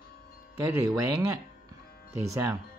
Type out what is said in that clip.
Cái rìu bén á thì sao?